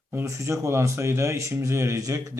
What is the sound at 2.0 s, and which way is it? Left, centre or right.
Speech, right.